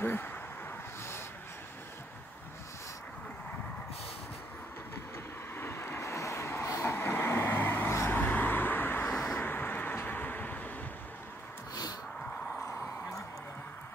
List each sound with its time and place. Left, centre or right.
0.0 s vehicle: left
5.6 s vehicle: left
9.1 s vehicle: centre
9.4 s vehicle: left